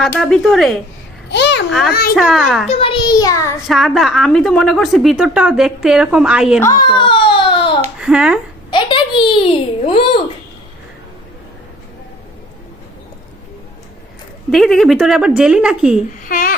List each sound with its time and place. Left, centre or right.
0.0 s speech: centre
1.3 s a child's voice: left
2.1 s speech: centre
2.6 s a child's voice: left
3.7 s speech: centre
6.6 s baby cry: centre
7.9 s speech: centre
8.7 s a child's voice: centre
14.5 s speech: centre
16.3 s a sound: left